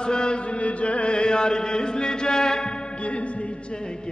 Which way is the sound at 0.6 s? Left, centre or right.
Left.